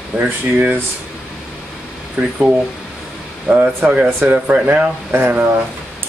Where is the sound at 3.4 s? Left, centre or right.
Right.